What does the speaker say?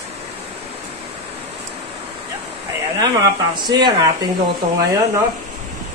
Ayan na mga papsi, ang ating luto ngayon, no?